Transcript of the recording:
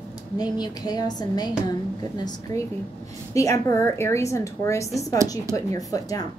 Name you Chaos and Mayhem. Goodness gravy. The Emperor, Aries and Taurus. This is about you putting your foot down.